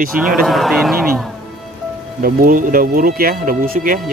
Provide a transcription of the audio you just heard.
Kondisinya udah seperti ini nih. Udah buruk ya, udah busuk ya.